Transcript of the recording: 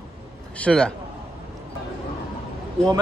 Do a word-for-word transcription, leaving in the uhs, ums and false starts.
是的。我们。